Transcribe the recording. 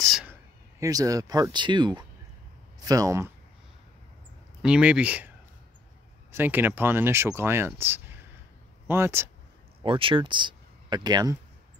Here's a part 2 film. You may be thinking upon initial glance, what? Orchards? Again?